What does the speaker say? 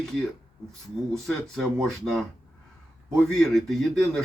В усе це можна повірити. Єдине,